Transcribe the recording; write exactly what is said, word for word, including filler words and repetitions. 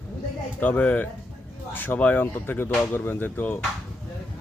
তবে সবাই অন্তর থেকে দোয়া করবেন যেহেতু।